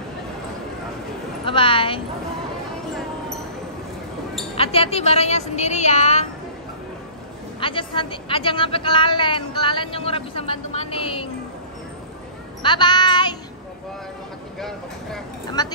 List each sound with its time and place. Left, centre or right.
1.4 s a woman's voice: centre
4.6 s a woman's voice: centre
7.6 s a woman's voice: centre
12.6 s a woman's voice: centre
15.6 s a woman's voice: centre